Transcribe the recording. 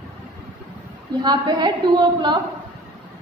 यहाँ पे है 2 o'clock।